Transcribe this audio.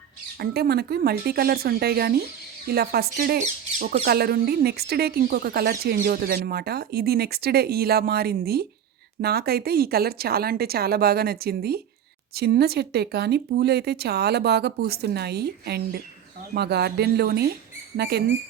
అంటే మనకి multi colours ఉంటాయి కానీ ఇలా ఫస్ట్ డే ఒక కలర్ ఉండి నెక్స్ట్ డేకి ఇంకొక కలర్ చేంజ్ అవుతుంది అనమాట. ఇది నెక్స్ట్ డే ఇలా మారింది. నాకైతే ఈ కలర్ చాలా అంటే చాలా బాగా నచ్చింది. చిన్న చెట్టే కానీ పూలైతే చాలా బాగా పూస్తున్నాయి. అండ్ మా గార్డెన్లోనే నాకు ఎంత